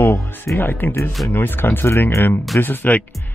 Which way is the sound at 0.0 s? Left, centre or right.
Left.